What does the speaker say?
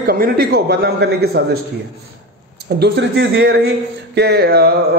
Community को बदनाम करने की साजिश की है। दूसरी चीज़ ये रही कि